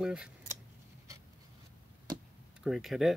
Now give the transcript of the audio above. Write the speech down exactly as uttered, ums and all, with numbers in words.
Cliff, Greg Cadet.